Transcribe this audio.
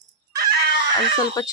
ಅದು ಸ್ವಲ್ಪ.